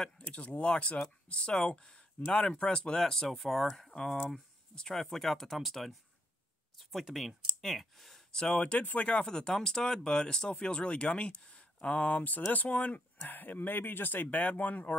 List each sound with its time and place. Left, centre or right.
0.2 s speech: left; by 8.2 s centre
8.3 s speech: centre
8.5 s speech: left
9.2 s speech: centre
12.2 s speech: left